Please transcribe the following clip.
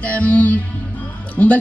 Un bel